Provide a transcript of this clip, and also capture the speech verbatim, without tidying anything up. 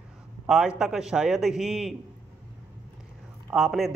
आज तक शायद ही आपने।